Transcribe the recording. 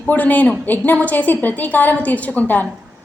ఇప్పుడు నేను యజ్ఞము చేసి ప్రతీకారము తీర్చుకుంటాను.